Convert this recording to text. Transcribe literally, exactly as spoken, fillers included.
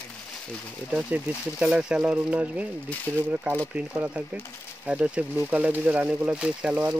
এই যে এটা হচ্ছে বিস্কিট কালার সালোয়ার ওড়না আসবে, বিস্কিটের উপরে কালো প্রিন্ট করা থাকবে। আর এটা হচ্ছে ব্লু কালার ভিতরে রানী গোলাপি সালোয়ার।